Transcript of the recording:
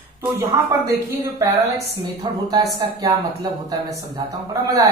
तो यहां पर देखिए जो पैरालैक्स मेथड होता है इसका क्या मतलब होता है मैं समझाता हूं, बड़ा मजा।